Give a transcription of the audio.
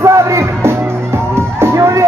Саврик. Не уверен.